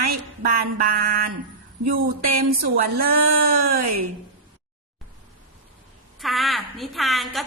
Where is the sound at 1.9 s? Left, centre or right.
Right.